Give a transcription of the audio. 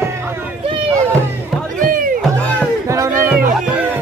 No.